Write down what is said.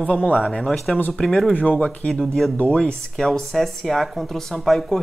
Vamos lá, né? Nós temos o primeiro jogo aqui do dia 2, que é o CSA contra o Sampaio Corrêa.